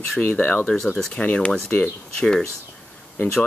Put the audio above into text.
Tree the elders of this canyon once did. Cheers. Enjoy.